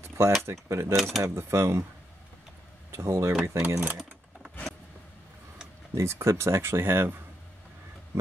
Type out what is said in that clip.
It's plastic, but it does have the foam to hold everything in there. These clips actually have